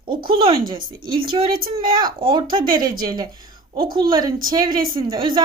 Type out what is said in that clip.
Okul öncesi, ilköğretim veya orta dereceli okulların çevresinde özel.